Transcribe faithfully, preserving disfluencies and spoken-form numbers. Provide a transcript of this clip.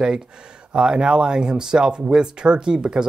Sake, uh, and allying himself with Turkey, because